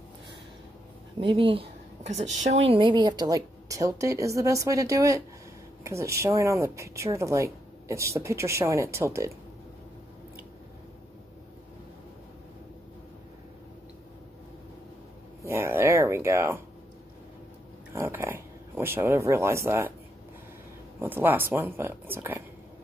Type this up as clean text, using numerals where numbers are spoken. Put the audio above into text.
Maybe, because it's showing, maybe you have to like tilt it is the best way to do it. Because it's showing on the picture to like, it's the picture showing it tilted. Yeah, there we go. Okay. I wish I would have realized that with the last one, but it's okay.